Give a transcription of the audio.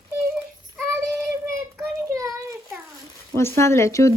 వస్తాదిలే.